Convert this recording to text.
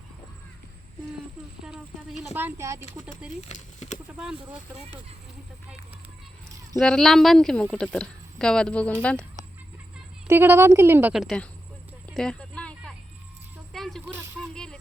करावं की आता हिला बांधते आधी कुठं तरी, कुठं बांधू रोज तर उठून सुटून इथं खायचं. जरा लांब बांध की मग कुठं तर गावात बघून बांध. तिकडं बांध की लिंबाकडे त्या. त्या. तर नाही काय, तर त्यांची गुरं खाऊन गेले.